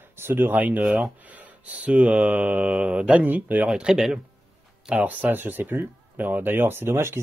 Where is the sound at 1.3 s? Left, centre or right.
Right.